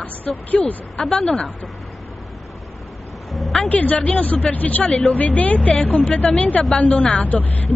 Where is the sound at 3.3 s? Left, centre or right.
Centre.